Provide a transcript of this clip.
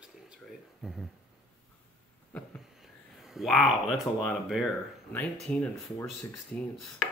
Right? Mm-hmm. Wow, that's a lot of bear. 19 and 4/16.